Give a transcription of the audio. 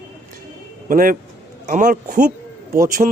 মানে আমার খুব পছন্দ।